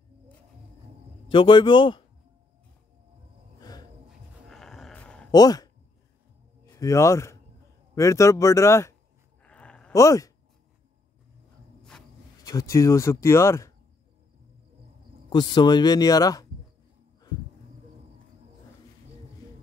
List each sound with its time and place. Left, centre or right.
1.3 s a man's voice: centre
4.5 s a sound: centre
5.3 s speech: centre
6.7 s a man's voice: centre
9.4 s a sound: centre
12.4 s speech: centre
15.2 s speech: centre